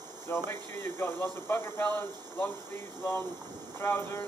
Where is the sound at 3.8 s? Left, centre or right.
Left.